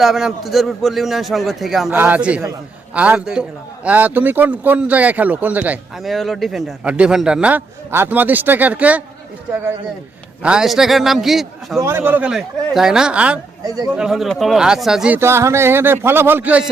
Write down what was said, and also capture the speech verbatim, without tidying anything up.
নাম তুজারপুর পল্লী উন্নয়ন সংঘ থেকে আমরা। আ, জি। আর তো- আহ, তুমি কোন কোন জায়গায় খেলো, কোন জায়গায়? আমি হলো ডিফেন্ডার। আর ডিফেন্ডার না? আর তোমাদের স্ট্রাইকার কে? হ্যাঁ, স্ট্রাইকারের নাম কি? তাই না? আর আচ্ছা জি, তো এখন এখানে ফলাফল কি হয়েছে?